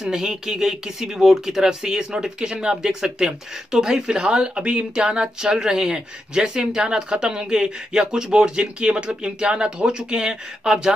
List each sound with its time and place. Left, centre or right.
0.0 s speech: centre